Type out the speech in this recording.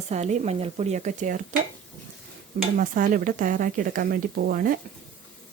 മസാലയും മഞ്ഞൾപ്പൊടിയൊക്കെ ചേർത്ത് നമ്മുടെ മസാല ഇവിടെ തയ്യാറാക്കി എടുക്കാൻ വേണ്ടി പോവാണ്.